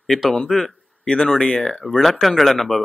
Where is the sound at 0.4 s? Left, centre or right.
Centre.